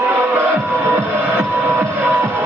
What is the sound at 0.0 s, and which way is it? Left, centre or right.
Music, centre.